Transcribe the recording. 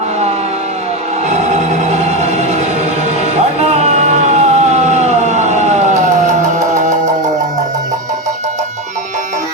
ಅಣ್ಣ.